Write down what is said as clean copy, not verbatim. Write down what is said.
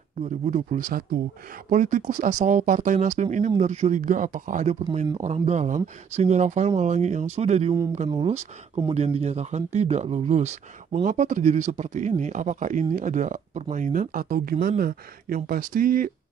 2021. Politikus asal Partai Nasdem ini menaruh curiga apakah ada permainan orang dalam sehingga Rafael Malangi yang sudah diumumkan lulus kemudian dinyatakan tidak lulus. Mengapa terjadi seperti ini? Apakah ini ada permainan atau gimana? Yang pasti.